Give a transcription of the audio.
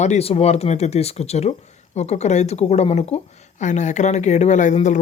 భారీ శుభవార్తనైతే తీసుకొచ్చారు. ఒక్కొక్క రైతుకు కూడా మనకు ఆయన ఎకరానికి 7,500.